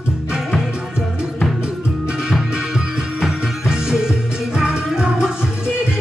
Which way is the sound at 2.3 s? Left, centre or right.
Centre.